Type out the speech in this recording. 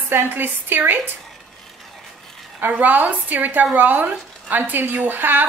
Constantly stir it around, stir it around until you have